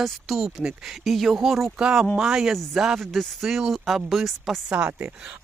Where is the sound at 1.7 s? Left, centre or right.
Centre.